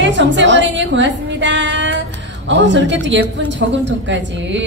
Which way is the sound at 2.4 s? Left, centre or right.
Right.